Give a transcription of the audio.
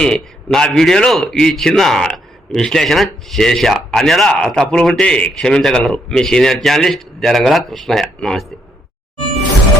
నా వీడియోలో ఈ చిన్న విశ్లేషణ చేశా. అన్యదా తప్పులు ఉంటే క్షమించగలరు. మీ సీనియర్ జర్నలిస్ట్ దేరంగల కృష్ణయ్య. నమస్తే.